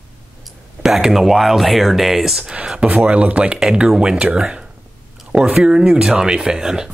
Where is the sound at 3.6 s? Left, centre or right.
Centre.